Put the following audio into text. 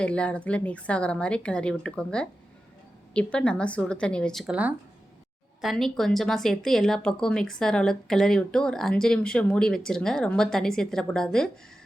எல்லா இடத்துலையும் மிக்ஸ் ஆகிற மாதிரி கிளறி விட்டுக்கோங்க. இப்போ நம்ம சுடு தண்ணி வச்சுக்கலாம். தண்ணி கொஞ்சமாக சேர்த்து எல்லா பக்கமும் மிக்ஸ் ஆகிற அளவுக்கு கிளறி விட்டு ஒரு 5 நிமிஷம் மூடி வச்சுருங்க. ரொம்ப தண்ணி சேர்த்துடக்கூடாது.